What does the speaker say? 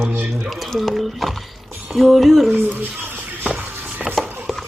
Tamam babacığım. Yoğuruyorum babacığım.